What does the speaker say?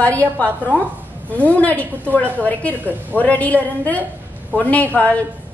வாரியாக பார்க்குறோம். 3 அடி குத்து விளக்கு வரைக்கும் இருக்குது. ஒரு அடியிலேருந்து 1.25.